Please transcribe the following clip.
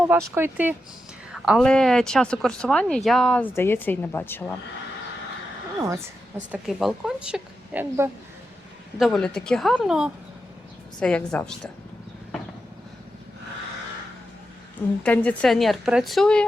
Важко йти. Але часу курсування я, здається, і не бачила. Ну, ось такий балкончик, якби доволі таки гарно, все як завжди. Кондиціонер працює.